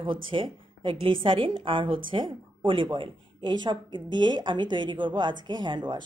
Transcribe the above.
হচ্ছে গ্লিসারিন আর হচ্ছে olive oil. এই সব দিয়েই আমি তৈরি করব আজকে হ্যান্ড ওয়াশ।